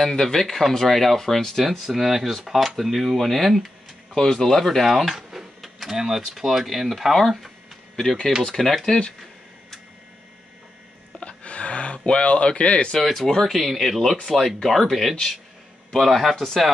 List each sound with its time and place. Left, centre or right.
0.0 s speech: centre
1.8 s speech: centre
4.1 s speech: centre
5.6 s power windows: centre
5.9 s speech: centre
11.1 s a sound: left
12.9 s speech: centre
14.6 s speech: centre